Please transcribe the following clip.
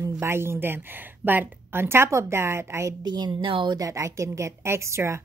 Buying them. But on top of that, I didn't know that I can get extra.